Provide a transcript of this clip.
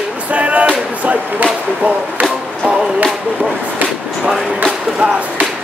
Little sailor, just like he was before, from all on the ropes, climbing up the mast.